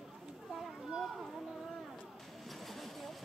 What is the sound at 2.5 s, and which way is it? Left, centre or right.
Vehicle, centre.